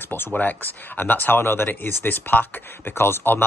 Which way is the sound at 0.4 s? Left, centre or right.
Left.